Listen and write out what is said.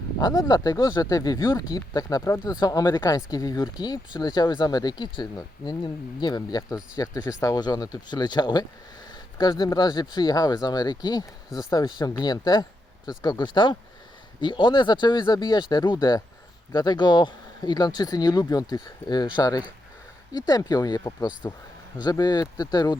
Ano dlatego, że te wiewiórki tak naprawdę to są amerykańskie wiewiórki, przyleciały z Ameryki, czy no, nie wiem, jak to się stało, że one tu przyleciały. W każdym razie przyjechały z Ameryki, zostały ściągnięte przez kogoś tam i one zaczęły zabijać te rude. Dlatego Irlandczycy nie lubią tych szarych i tępią je po prostu, żeby te rude.